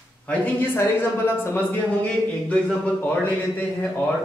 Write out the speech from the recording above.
I think ये सारे example आप समझ गए होंगे। एक दो एग्जांपल और ले लेते हैं और।